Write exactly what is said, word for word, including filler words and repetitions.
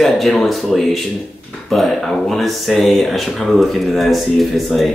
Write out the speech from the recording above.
Got gentle exfoliation, but I wanna say I should probably look into that, see if it's like